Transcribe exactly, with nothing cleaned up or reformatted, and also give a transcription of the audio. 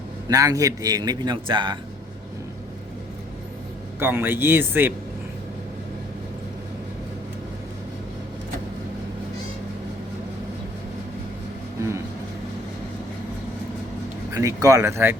นางเฮ็ดเองนี่พี่น้องจ๋า กล่องละยี่สิบ อืม อันนี้ก้อนละเท่าไหร่